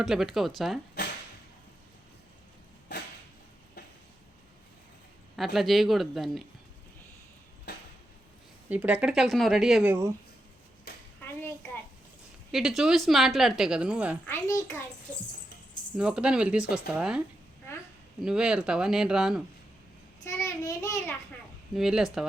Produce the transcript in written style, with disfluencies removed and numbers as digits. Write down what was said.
నోట్లో పెట్టుకోవచ్చా? అట్లా చేయకూడదు దాన్ని. ఇప్పుడు ఎక్కడికి వెళ్తున్నావు? రెడీ అయ్యావు? ఇటు చూసి మాట్లాడితే కదా నువ్వా? నువ్వు ఒక్కదాన్ని వెళ్ళి తీసుకొస్తావా? నువ్వే వెళ్తావా? నేను రాను. నువ్వు వెళ్ళేస్తావా?